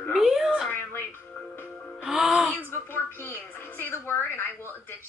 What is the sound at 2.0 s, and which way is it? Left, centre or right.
Music, centre.